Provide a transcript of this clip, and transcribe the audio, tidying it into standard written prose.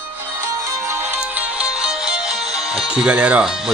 Aqui, galera, ó.